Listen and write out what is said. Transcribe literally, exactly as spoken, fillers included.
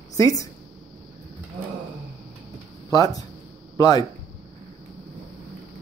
Sitz. Platz. Bleib.